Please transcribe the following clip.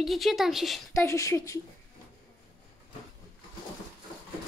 Widzicie, tutaj się świeci.